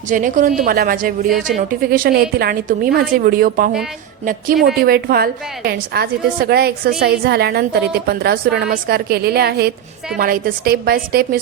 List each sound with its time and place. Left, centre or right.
0.1 s a woman's voice: right